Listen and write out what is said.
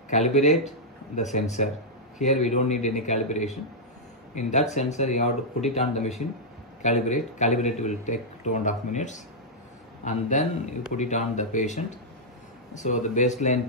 Calibrate the sensor. Here we don't need any calibration. In that sensor you have to put it on the machine, calibrate. Calibrate will take 2.5 minutes, and then you put it on the patient. So the baseline.